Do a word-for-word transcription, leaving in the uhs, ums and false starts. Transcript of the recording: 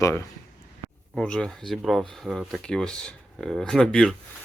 Отже, зібрав е, такий ось е, набір.